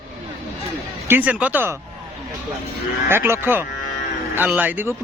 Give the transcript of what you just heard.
কিনছেন কত? 1 লক্ষ। আল্লাহ, এদিকে।